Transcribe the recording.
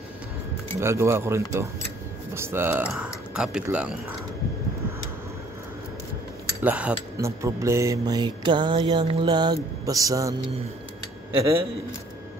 Magagawa ko rin to. Basta kapit lang. Lahat ng problema ay kayang lagpasan. Hey.